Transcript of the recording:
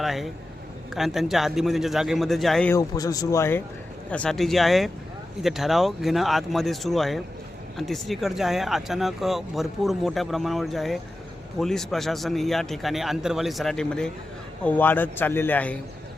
आहे, कारण त्यांच्या हद्दीमध्ये, त्यांच्या जागेमध्ये जे आहे हे उपोषण सुरू आहे. त्यासाठी जे आहे इथे ठराव घेणं आतमध्ये सुरू आहे. आणि तिसरीकडे जे आहे अचानक भरपूर मोठ्या प्रमाणावर जे आहे पोलीस प्रशासन या ठिकाणी अंतरवाली सराटीमध्ये वाढत चाललेले आहे.